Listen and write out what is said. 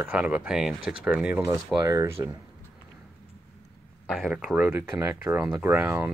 Kind of a pain. Takes a pair of needlenose pliers, and I had a corroded connector on the ground.